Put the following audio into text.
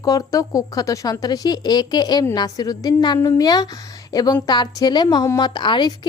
করত কুখ্যাত সন্ত্রাসী AKM Nasiruddin Nannu Mia এবং তার ছেলে মোহাম্মদ আরিফকে।